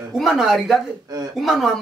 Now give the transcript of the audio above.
Uma na Rigathi. Uma na.